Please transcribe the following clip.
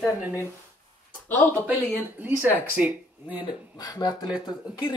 Tänne, niin lautapelien lisäksi, niin mä ajattelin, että